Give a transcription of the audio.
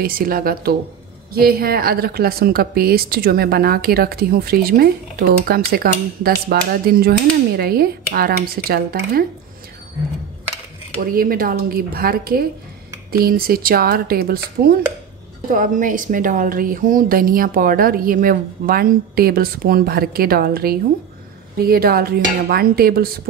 बेसी लगा तो। ये है अदरक लहसुन का पेस्ट जो मैं बना के रखती हूँ फ्रिज में, तो कम से कम 10-12 दिन जो है ना मेरा ये आराम से चलता है। और ये मैं डालूँगी भर के 3 से 4 टेबलस्पून। तो अब मैं इसमें डाल रही हूँ धनिया पाउडर, ये मैं 1 टेबलस्पून भर के डाल रही हूँ। ये डाल रही हूँ मैं 1 टेबलस्पून।